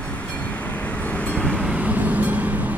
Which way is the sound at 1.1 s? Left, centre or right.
Left.